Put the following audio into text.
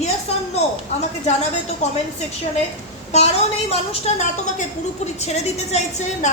Yes or no আমাকে জানাবে তো কমেন্ট সেকশনে। কারণ এই মানুষটা না তোমাকে পুরোপুরি ছেড়ে দিতে চাইছে, না।